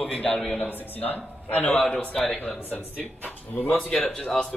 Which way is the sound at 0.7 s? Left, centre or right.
Left.